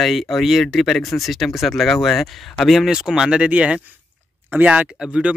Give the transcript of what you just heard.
और ये drip irrigation system के साथ लगा हुआ है। अभी हमने इसको मांदा दे दिया है। अभी आप वीडियो।